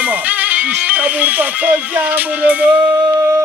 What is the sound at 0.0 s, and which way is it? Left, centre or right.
Music, right.